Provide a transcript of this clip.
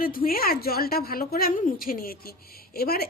ধুয়ে আর জলটা ভালো করে আমি মুছে নিয়েছি। এবার